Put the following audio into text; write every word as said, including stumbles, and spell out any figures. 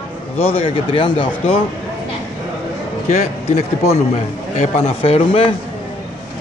δώδεκα και τριάντα οκτώ και την εκτυπώνουμε. Επαναφέρουμε.